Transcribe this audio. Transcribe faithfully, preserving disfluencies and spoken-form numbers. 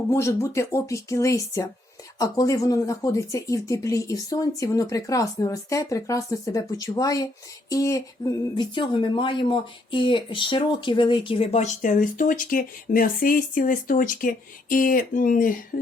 Можуть бути опіки листя. А коли воно знаходиться і в теплі, і в сонці, воно прекрасно росте, прекрасно себе почуває. І від цього ми маємо і широкі, великі, ви бачите, листочки, м'ясисті листочки. І